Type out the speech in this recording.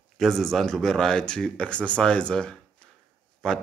Geza izandla, ube right, exercise. But.